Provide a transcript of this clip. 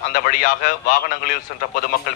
அந்த வழியாக வாகனங்களில் சென்ற பொதுமக்கள்.